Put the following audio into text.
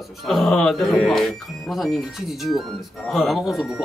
ですよ。ああ、だからまさに1時15分ですから、生放送僕。